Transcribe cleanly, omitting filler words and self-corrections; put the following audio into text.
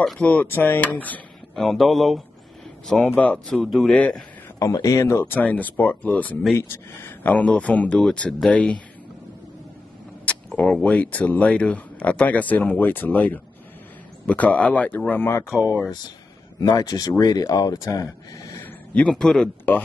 Spark plug change on Dolo. So I'm about to do that. I'm gonna end up changing the spark plugs in Meech. I don't know if I'm gonna do it today or wait till later. I think I said I'm gonna wait till later because I like to run my cars nitrous ready all the time. You can put a